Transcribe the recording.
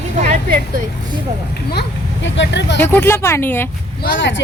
झाड पेटतोय. मग हे गटर बघा. हे कुठलं पाणी आहे?